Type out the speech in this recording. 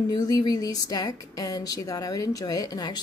Newly released deck, and she thought I would enjoy it, and I actually